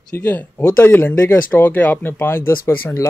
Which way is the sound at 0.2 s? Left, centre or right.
Left.